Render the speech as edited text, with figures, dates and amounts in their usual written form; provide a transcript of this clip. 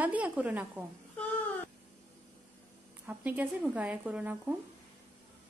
दिया कोरोना को? हाँ। आपने कैसे भगाया कोरोना को?